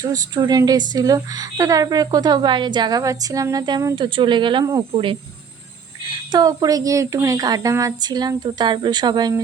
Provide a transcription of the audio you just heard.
Student এসেছিলো। তো তারপরে কোথাও বাইরে জায়গা পাচ্ছিলাম না তেমন, তো চলে গেলাম ওপরে। তো ওপরে গিয়ে একটুখানি আড্ডা মারছিলাম। তো তারপরে সবাই মিলে।